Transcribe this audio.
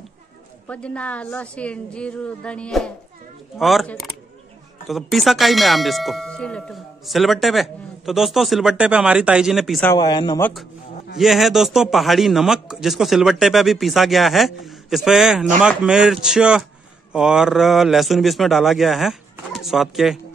पुदीना, लहसुन, जीरू, धनिया। और तो पीसा काई में हमने इसको? सिलबट्टे पे। तो दोस्तों सिलबट्टे पे हमारी ताई जी ने पीसा हुआ है नमक। ये है दोस्तों पहाड़ी नमक, जिसको सिलबट्टे पे अभी पीसा गया है। इस पे नमक, मिर्च और लहसुन भी इसमें डाला गया है स्वाद के।